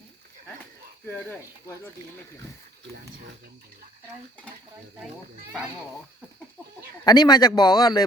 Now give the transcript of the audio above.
เกลือด้วยกลัวรสดีไม่เค็ม โอ้ฝาหม้อ อันนี้มาจากบ่อก็เลย